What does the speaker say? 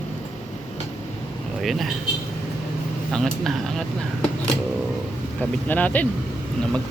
So, yun na. Angat na, angat na. So, kabit na natin. Na.